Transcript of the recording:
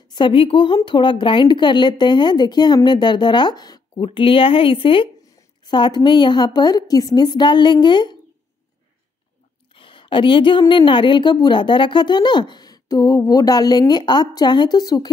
सभी को हम थोड़ा ग्राइंड कर लेते हैं। देखिए हमने दरदरा कूट लिया है इसे। साथ में यहाँ पर किशमिश डाल लेंगे और ये जो हमने नारियल का बुरादा रखा था ना, तो वो डाल लेंगे। आप चाहें तो सूखे